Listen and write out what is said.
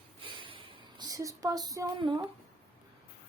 Süspansiyonlu.